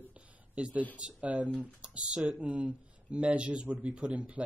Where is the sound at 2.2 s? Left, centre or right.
Right.